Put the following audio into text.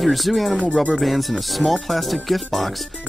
Your zoo animal rubber bands in a small plastic gift box.